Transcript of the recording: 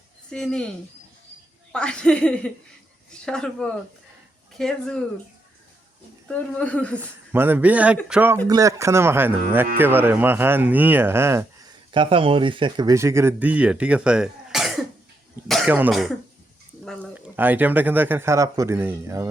চিনি, পানি, শরবত, খেজুর, তরমুজ। মানে এক সবগুলো একখানে মাখায় নেব, একেবারে মাখায় নিয়ে, হ্যাঁ, কাঁচা মরিচ একে বেশি করে দিয়ে, ঠিক আছে? কেমন হবো? ভালো। আইটেমটা কিন্তু একেবারে খারাপ করি নেই।